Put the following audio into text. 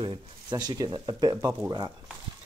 Is actually getting a bit of bubble wrap.